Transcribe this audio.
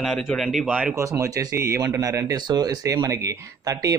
చూడండి, వారి కోసం వచ్చేసి ఏమంటున్నారంటే, సో సేమ్ మనకి 30.